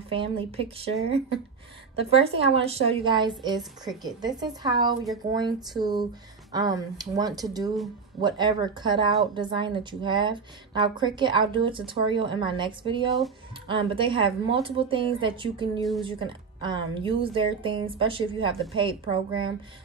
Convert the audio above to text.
Family picture. The first thing I want to show you guys is Cricut. This is how you're going to want to do whatever cutout design that you have. Now Cricut, I'll do a tutorial in my next video, but they have multiple things that you can use. You can use their things, especially if you have the paid program.